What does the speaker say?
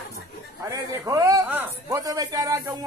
अरे देखो, हाँ। वो तो बेचारा गऊ।